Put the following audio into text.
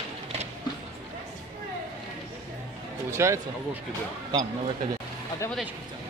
Получается? А ложки де? Там, на выходе. А де водичка взяти?